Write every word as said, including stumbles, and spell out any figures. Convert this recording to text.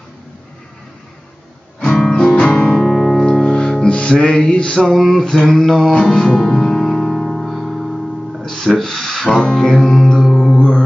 And say something awful, I said fucking the world.